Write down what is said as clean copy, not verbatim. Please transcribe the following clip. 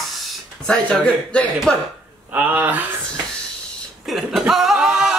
最初はグー、じゃんけんぽい。あー。